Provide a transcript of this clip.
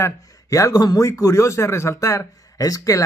Y algo muy curioso de resaltar es que la